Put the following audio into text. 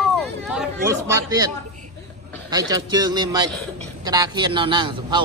វល់ស្បត់ទៀតហើយចុះជើងនេះមិនក្តារខៀននៅហ្នឹងសភៅ។